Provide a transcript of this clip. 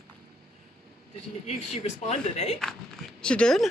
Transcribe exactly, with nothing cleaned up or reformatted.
Did you, you, she responded, eh? She did?